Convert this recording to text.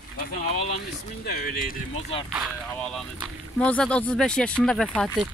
Zaten havaalanının ismi de öyleydi. Mozart havaalanı. Mozart 35 yaşında vefat etti.